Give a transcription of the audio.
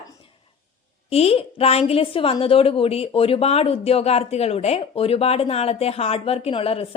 ഈ rank list വന്നതോടുകൂടി ഒരുപാട് ഉദ്യോഗാർത്ഥികളുടെ ഒരുപാട് നാളത്തെ ഹാർഡ് വർക്കിനുള്ള റിസൾട്ട്.